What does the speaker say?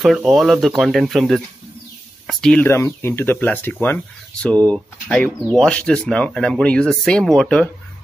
All of the content from the steel drum into the plastic one. So I wash this now, and I'm going to use the same water.